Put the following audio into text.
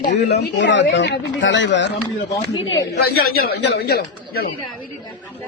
ஈழம் போராட்டம் தலைவர். இங்க, இங்க, இங்க, இங்க, இங்க.